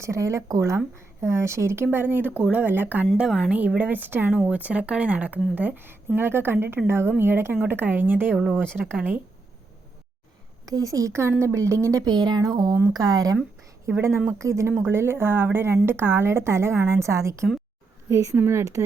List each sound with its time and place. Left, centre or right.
0.0 s a woman's voice: right
1.2 s speech: right
3.2 s a woman's voice: centre
3.8 s a woman's voice: right
10.7 s a woman's voice: right
12.0 s speech: right
13.9 s a woman's voice: right
18.3 s a woman's voice: right